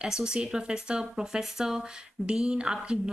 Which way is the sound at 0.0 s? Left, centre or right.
Centre.